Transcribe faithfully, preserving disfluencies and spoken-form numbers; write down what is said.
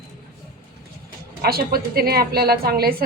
अशा पद्धतीने आपल्याला चांगले.